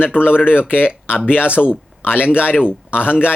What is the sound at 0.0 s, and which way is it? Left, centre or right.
Speech, left.